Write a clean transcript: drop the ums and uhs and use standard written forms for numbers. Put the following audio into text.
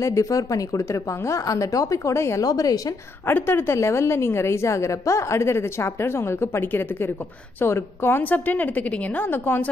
Differ பண்ணி கொடுத்துருப்பாங்க. அந்த டாப்பிக்கோட எலாபரேஷன் அடுத்தடுத்த லெவலில் நீங்கள் ரைஸ் ஆகிறப்ப அடுத்தடுத்த சாப்டர்ஸ் உங்களுக்கு படிக்கிறதுக்கு இருக்கும். ஸோ ஒரு கான்செப்ட்னு எடுத்துக்கிட்டிங்கன்னா அந்த கான்செப்ட்.